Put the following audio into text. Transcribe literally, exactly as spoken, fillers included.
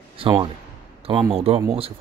السلام عليكم. طبعا موضوع مؤسف.